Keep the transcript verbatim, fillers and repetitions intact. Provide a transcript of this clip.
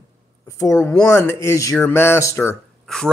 For one is your master, Christ.